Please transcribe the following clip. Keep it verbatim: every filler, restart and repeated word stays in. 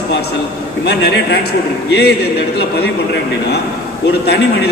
Parcel, இது மாதிரி நிறைய டிரான்ஸ்போர்ட் இருக்கு. ஏன் இது இந்த இடத்துல பதிவு பண்ணுறேன் அப்படின்னா, ஒரு தனி மனிதர்.